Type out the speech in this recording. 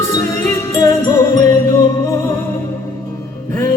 수 있다고 해도.